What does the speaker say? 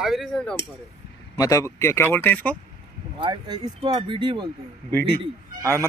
Vibration dumper है। मतलब क्या क्या बोलते हैं इसको? इसको आप बीडी बोलते हैं। बीडी। और।